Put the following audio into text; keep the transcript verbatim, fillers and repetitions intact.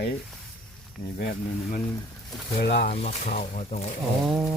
นี่แบบนี้นี่มันเชื้อรามาเข้าเขาต้องเอา อ๋อ ออก.